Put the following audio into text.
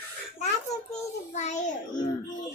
That's a piece of fire.